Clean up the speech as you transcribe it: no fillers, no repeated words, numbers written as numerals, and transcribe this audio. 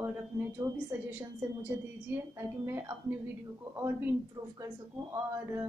और अपने जो भी सजेशन है मुझे दीजिए ताकि मैं अपने वीडियो को और भी इम्प्रूव कर सकूं और।